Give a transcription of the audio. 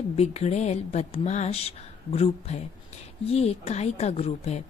बिगड़ैल बदमाश ग्रुप है। ये काई का ग्रुप है।